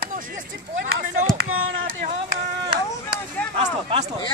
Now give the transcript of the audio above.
Schießt den Ball raus. Minuten, die haben wir. Bastel, Bastel.